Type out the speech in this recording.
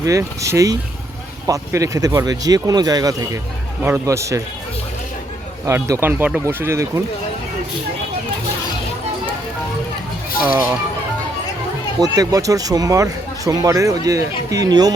সেই পাত পেরে খেতে পারবে যে কোনো জায়গা থেকে ভারতবর্ষের। আর দোকানপাটও বসেছে দেখুন। প্রত্যেক বছর সোমবারে ওই যে কী নিয়ম।